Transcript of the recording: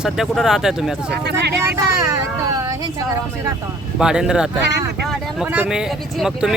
सध्या कुठं राहताय तुम्ही आता सध्या? सध्या आता ह्यांच्या घरापाशी राहतो. भाड्याने राहताय. मग तुम्ही.